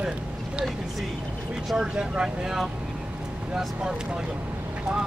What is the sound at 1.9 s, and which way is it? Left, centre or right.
Speech, centre.